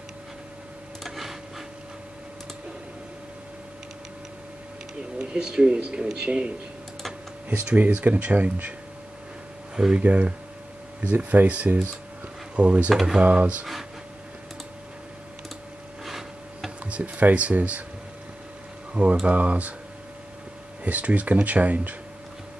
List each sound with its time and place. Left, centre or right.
1.0 s a sound: centre
5.2 s speech: centre
7.6 s speech: right
9.8 s speech: centre
16.1 s filing: centre
16.8 s speech: right
19.2 s speech: right
20.8 s speech: right